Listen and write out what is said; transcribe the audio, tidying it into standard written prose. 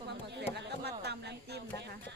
ปลาหมึกเสร็จแล้วก็มาตำน้ำจิ้มนะคะ